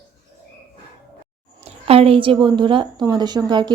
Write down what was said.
আর এই যে বন্ধুরা, তোমাদের সঙ্গে আর কি।